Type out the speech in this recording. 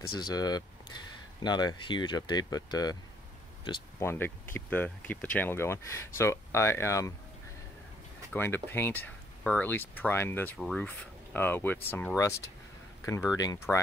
This is not a huge update, but just wanted to keep the channel going. So I am going to paint, or at least prime this roof with some rust converting primer.